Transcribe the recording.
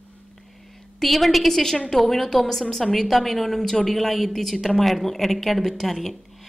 തീവണ്ടിക്ക് ശേഷം ടോവിനോ തോമസും സംയുക്ത മേനോനും ജോഡികളായി എത്തിയ ചിത്രമായിരുന്നു എടക്കാട് ബറ്റാലിയൻ.